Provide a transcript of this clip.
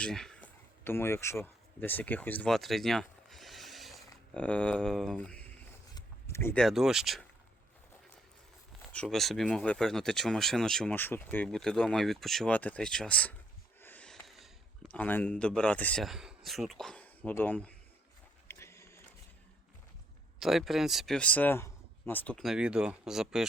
Тому якщо десь якихось 2-3 дня йде дощ, щоб ви собі могли пригнути чи в машину, чи в маршрутку і бути вдома і відпочивати той час, а не добиратися сутку додому. Та й в принципі все. Наступне відео запишу.